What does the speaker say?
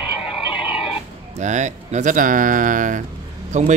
Đấy, nó rất là thông minh.